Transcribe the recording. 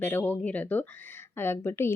ಬೇರೆ ಹೋಗಿರೋದು. ಹಾಗಾಗ್ಬಿಟ್ಟು.